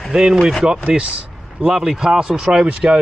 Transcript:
Then we've got this lovely parcel tray which goes